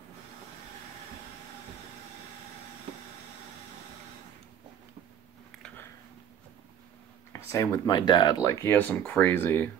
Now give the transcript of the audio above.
Same with my dad, like, he has some crazy,